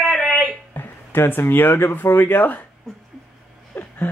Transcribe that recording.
Ready. Doing some yoga before we go?